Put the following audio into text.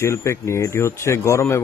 Jail pack নিয়ে। এটি হচ্ছে গরমে।